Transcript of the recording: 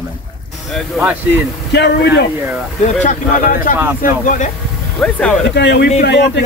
Machine. Carry with you. The track him and track himself go there. Where's that? Because we fly and take.